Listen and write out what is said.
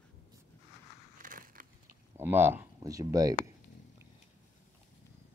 Mama, where's your baby?